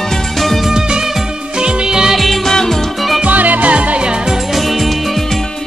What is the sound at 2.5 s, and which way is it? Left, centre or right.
Music, centre.